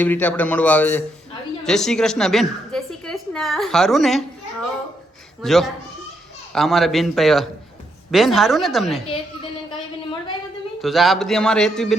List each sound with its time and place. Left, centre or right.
0.0 s a man's voice: centre
5.4 s a man's voice: centre
9.0 s a sound: centre
10.8 s a man's voice: centre